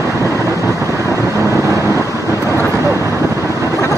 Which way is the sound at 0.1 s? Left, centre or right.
Right.